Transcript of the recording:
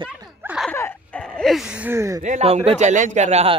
हमको चैलेंज कर रहा।